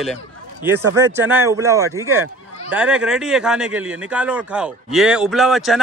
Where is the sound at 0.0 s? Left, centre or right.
Centre.